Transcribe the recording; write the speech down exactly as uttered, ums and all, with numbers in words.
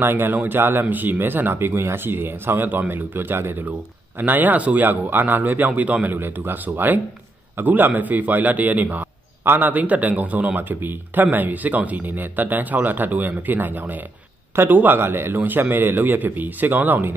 နိုင်ငံလုံးအကြားအလပ်မရှိမဲဆန္ဒပေးခွင့်ရရှိစေရန်ဆောင်ရွက်သွားမယ်လို့ပြောကြားခဲ့တယ်လို့အနိုင်ရအစိုးရကိုအာဏာလွှဲပြောင်းပေးသွားမယ်လို့လည်းသူကဆိုပါတယ်။အခုလာမယ့်ဖေဖော်ဝါရီလတစ်ရက်နေ့မှာအာဏာသိမ်းသက်တမ်းကုန်ဆုံးတော့မှာဖြစ်ပြီးထပ်မံ၍စစ်ကောင်စီအနေနဲ့သက်တမ်းခြောက်လထပ်တိုးရန်မဖြစ်နိုင်ကြောင်းနဲ့ထပ်တိုးပါကလည်းအလွန်ရှက်မဲတဲ့လုပ်ရပ်ဖြစ်ပြီးစစ်ခေါင်းဆောင်တွေ